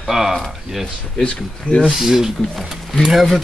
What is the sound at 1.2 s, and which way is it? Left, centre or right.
Speech, left.